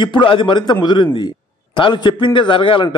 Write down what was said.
ఇప్పుడు అది మరింత ముదిరింది. తాను చెప్పిందే జరగాలంటారు.